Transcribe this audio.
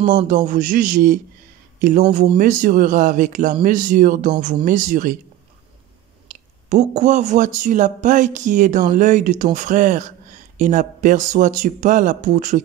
Dont vous jugez, et l'on vous mesurera avec la mesure dont vous mesurez. Pourquoi vois-tu la paille qui est dans l'œil de ton frère et n'aperçois-tu pas la poutre?